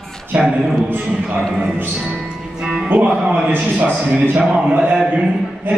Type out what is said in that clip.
Kendini bulursun kalbine vursan. Bu makama geçiş taksimini kemanla Ergün.